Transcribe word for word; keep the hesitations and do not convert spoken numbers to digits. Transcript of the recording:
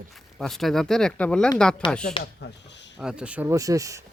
পাঁচটায় দাঁতের, একটা বললেন দাঁত ফাঁস। একটা দাঁত ফাঁস। আচ্ছা, সর্বশেষ।